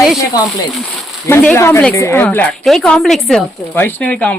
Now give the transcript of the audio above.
Complex. మనది ఏ complex? ఏ complex? Vaishnavi.